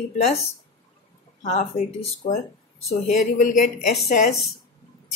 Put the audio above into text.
Plus half at square. So here you will get S as